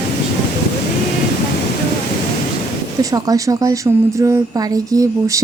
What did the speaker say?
তো সকাল সকাল সমুদ্রের পাড়ে গিয়ে বসে।